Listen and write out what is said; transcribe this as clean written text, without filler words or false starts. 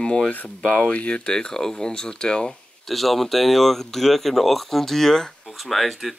Mooie gebouwen hier tegenover ons hotel. Het is al meteen heel erg druk in de ochtend hier. Volgens mij is dit